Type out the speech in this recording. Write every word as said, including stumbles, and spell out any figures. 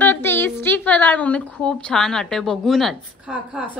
Tasty फराळ mummy, खूप छान वाटतोय बघूनच. खा खा.